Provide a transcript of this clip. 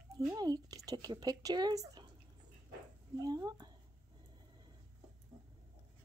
Yeah, you just took your pictures. Yeah.